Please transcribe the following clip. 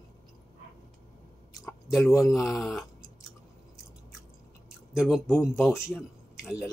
Dalawang buong bangus yan. Ang lalaki.